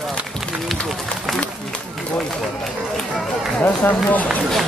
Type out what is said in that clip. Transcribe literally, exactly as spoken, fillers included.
咱三波。